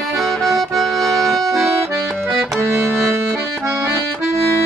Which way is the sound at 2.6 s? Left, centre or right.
Right.